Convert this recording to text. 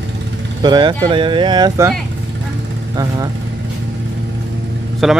Pero allá está la llave, ya está. Ajá. Solamente.